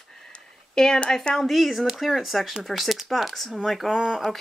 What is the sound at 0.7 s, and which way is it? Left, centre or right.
Speech, centre.